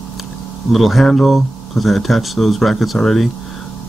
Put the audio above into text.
Little handle, because I attached those brackets already.